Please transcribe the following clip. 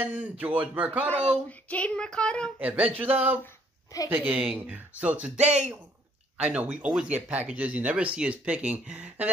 George Mercado. Jade Mercado. Adventures of Picking. So today, I know we always get packages. You never see us picking. And